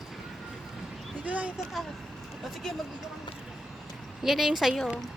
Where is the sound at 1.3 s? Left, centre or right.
Right.